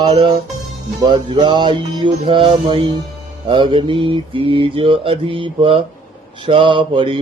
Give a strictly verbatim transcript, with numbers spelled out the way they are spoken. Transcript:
বজ্রায়ুধময়ী অগ্নি তেজ অধিপ। সপরি।